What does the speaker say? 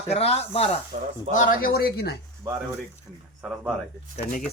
11, 12, 12च्या वर एकही नाही. 12वर एक नाही, सरास 12 आहे. करने की.